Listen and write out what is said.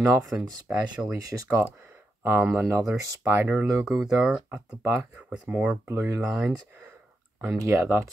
Nothing special. He's just got another spider logo there at the back with more blue lines. And yeah, that's